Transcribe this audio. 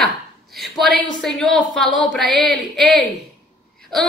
Porém o Senhor falou para ele: ei,